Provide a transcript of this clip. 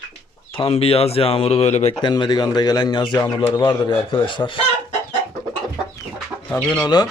Tam bir yaz yağmuru, böyle beklenmedik anda gelen yaz yağmurları vardır ya arkadaşlar. Ne yapıyorsun oğlum?